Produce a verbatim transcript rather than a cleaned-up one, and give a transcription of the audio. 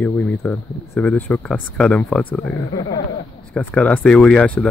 E uimitor. Se vede și o cascadă în față. Dacă... Și cascada asta e uriașă, dar.